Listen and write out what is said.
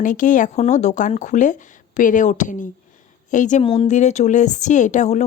অনেকেই এখনও দোকান খুলে পেরে ওঠেনি। এই যে মন্দিরে চলে এসেছি, এটা হলো।